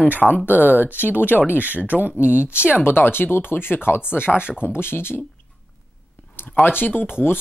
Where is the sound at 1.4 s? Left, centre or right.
Right.